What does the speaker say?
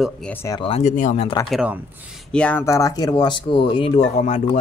Geser lanjut nih Om, yang terakhir Om. Yang terakhir bosku, ini 2,2.